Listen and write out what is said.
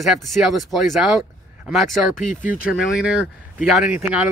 Just have to see how this plays out. I'm XRP Future Millionaire. If you got anything out of